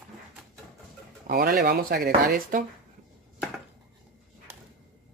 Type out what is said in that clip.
Ahora le vamos a agregar esto.